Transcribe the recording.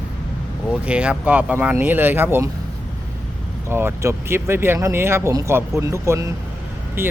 โอเคครับก็ประมาณนี้เลยครับผม ก็จบคลิปไว้เพียงเท่านี้ครับผมขอบคุณทุกคน ที่